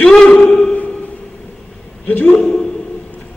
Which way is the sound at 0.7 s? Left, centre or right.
Left.